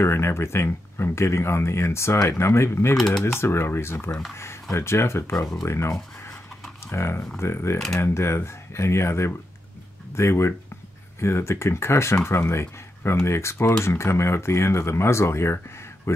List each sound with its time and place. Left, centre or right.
0.0 s speech: left
6.9 s speech: left